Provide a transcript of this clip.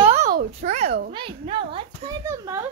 Oh, true. Wait, no, let's play the most.